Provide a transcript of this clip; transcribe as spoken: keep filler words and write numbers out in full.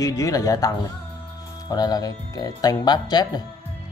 Dưới dưới là dải tầng này. Còn đây là cái, cái tăng bass treble này.